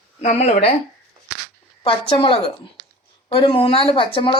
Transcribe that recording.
നമ്മളിവിടെ പച്ചമുളക് ഒരു 3-4 പച്ചമുളക്.